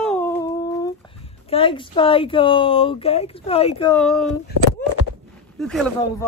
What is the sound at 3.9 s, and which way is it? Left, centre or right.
Speech, centre.